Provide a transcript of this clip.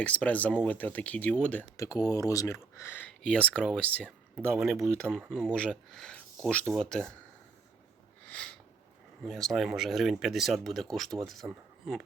Експрес замовити отакі діоди такого розміру і яскравості. Да, вони будуть там, ну, може коштувати, ну, я знаю, може, гривень 50 буде коштувати там. Ну,